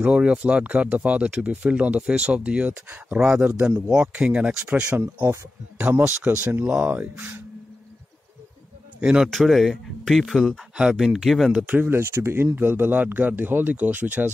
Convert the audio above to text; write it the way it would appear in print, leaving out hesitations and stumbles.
Glory of Lord God the Father to be filled on the face of the earth rather than walking an expression of Damascus in life. You know, today people have been given the privilege to be indwelt by Lord God the Holy Ghost, which has